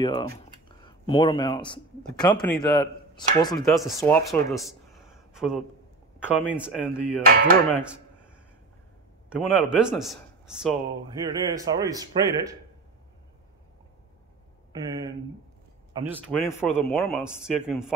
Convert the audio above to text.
Motor mounts. The company that supposedly does the swaps for the Cummins and the Duramax, they went out of business. So here it is. I already sprayed it, and I'm just waiting for the motor mounts to see if I can